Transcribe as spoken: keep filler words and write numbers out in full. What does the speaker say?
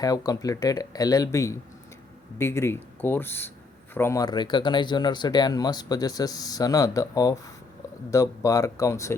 Have completed L L B degree course from a recognized university and must possess sanad of the Bar Council.